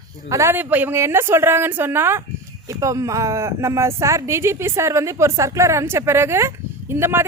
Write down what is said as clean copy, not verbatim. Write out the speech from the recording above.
அதாவது இப்போ இவங்க என்ன சொல்கிறாங்கன்னு சொன்னால், இப்போ நம்ம sir DGP sir வந்து இப்போ ஒரு சர்க்குலர் அனுப்பிச்ச பிறகு இந்த மாதிரி.